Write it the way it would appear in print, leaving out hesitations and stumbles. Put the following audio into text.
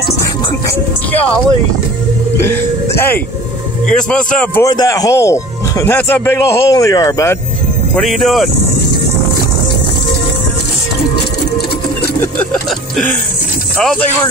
Golly. Hey, you're supposed to avoid that hole. That's a big old hole in the yard, bud. What are you doing? I don't think we're